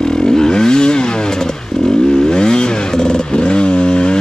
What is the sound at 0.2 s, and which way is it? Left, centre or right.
Vehicle, centre.